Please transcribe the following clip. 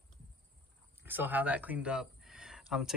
So have that cleaned up. I'm